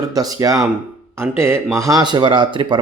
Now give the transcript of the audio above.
చతుర్దశ్యాం అంటే మహాశివరాత్రి.